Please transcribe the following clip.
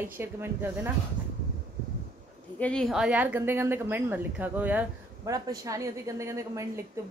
Like share comment कर देना, ठीक है जी। और यार गंदे गंदे कमेंट मत लिखा करो यार, बड़ा परेशानी होती है गंदे गंदे कमेंट लिखते हो।